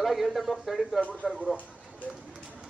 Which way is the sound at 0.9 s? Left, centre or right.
Left.